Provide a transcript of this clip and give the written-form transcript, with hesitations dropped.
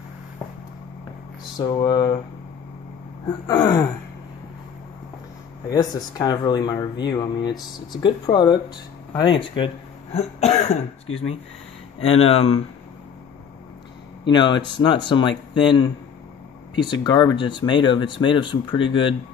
So, I guess that's kind of really my review. I mean, it's a good product. I think it's good. Excuse me. And, you know, it's not some like thin piece of garbage it's made of. It's made of some pretty good